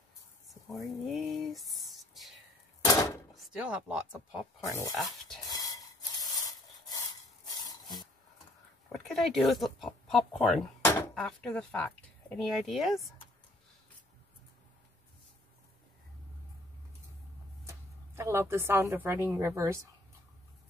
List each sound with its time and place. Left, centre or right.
0.5 s a sound: centre
2.8 s a sound: centre
3.3 s speech: centre
4.7 s speech: centre
5.5 s rub: centre
8.9 s speech: centre
17.6 s speech: centre